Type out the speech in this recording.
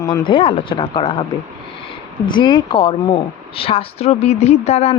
সম্বন্ধে আলোচনা করা হবে। যে কর্ম শাস্ত্রবিধির দ্বারা।